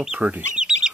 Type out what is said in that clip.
Pretty.